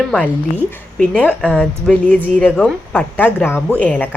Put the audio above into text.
മല്ലി, പിന്നെ വലിയ ജീരകം, പട്ട, ഗ്രാമ്പു, ഏലക്ക.